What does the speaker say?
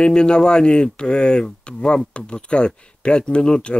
Наименований вам пускай 5 минут.